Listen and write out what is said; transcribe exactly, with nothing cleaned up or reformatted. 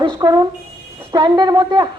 প্রবেশ করুন। স্ট্যান্ডের মধ্যে।